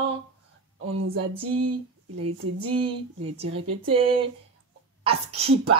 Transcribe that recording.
On nous a dit, il a été dit, il a été répété, à skip.